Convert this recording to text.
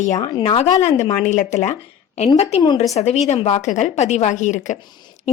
நாகாலாந்து மாநிலத்தில் 83% வாக்குகள் பதிவாகி இருக்கு.